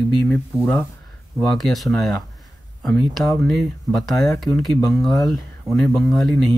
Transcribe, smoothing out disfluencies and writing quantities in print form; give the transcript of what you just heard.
B में पूरा वाकया सुनाया। अमिताभ ने बताया कि उन्हें बंगाली नहीं।